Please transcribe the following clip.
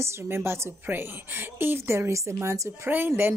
Remember to pray. If there is a man to pray, then